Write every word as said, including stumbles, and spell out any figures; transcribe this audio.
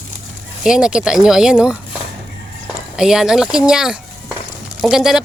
Ayan, nakita nyo. Ayan, oh. Ayan, ang laki niya. Ang ganda na.